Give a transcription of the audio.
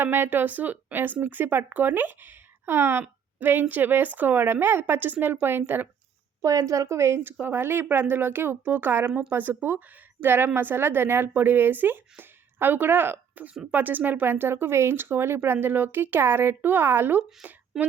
Tomatoes mixie పట్టుకొని వేసుకోవడమే. అది పచ్చి స్మెల్ పోయేంత వరకు వేయించుకోవాలి. ఇప్పుడు అందులోకి ఉప్పు, కారము, పసుపు, గరం మసాలా, ధనియాల పొడి వేసి అవి కూడా పచ్చి స్మెల్ పోయేంత వరకు వేయించుకోవాలి. ఇప్పుడు అందులోకి క్యారెట్, ఆలు.